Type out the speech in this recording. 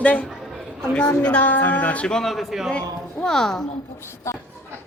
네. 감사합니다. 감사합니다. 즐거운 하루 되세요. 네. 우와. 한번 봅시다.